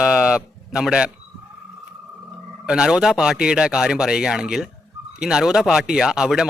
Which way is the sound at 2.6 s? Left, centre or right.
Centre.